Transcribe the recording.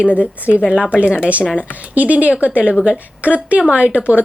ശ്രീ വെള്ളാപ്പള്ളി നടേശനാണ്. ഇതിന്റെയൊക്കെ തെളിവുകൾ കൃത്യമായിട്ട്.